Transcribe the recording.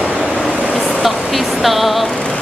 Stock, stock.